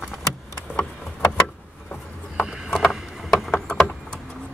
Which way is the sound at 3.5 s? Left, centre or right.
Centre.